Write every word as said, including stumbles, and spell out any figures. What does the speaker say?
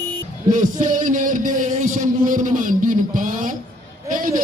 Le C N R D et son gouvernement d'une part, et de